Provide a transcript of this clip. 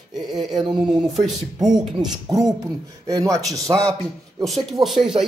No Facebook, nos grupos, no WhatsApp. Eu sei que vocês aí